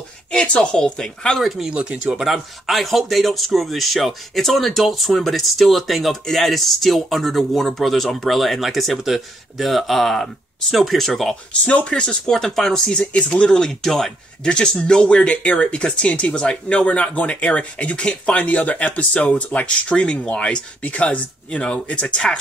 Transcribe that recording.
It's a whole thing. Highly recommend you look into it, but I hope they don't screw over this show. It's on Adult Swim, but it's still a thing of that is still under the Warner Brothers umbrella. And like I said, with the Snowpiercer of all. Snowpiercer's fourth and final season is literally done. There's just nowhere to air it because TNT was like, no, we're not going to air it. And you can't find the other episodes, like streaming wise, because, you know, it's a tax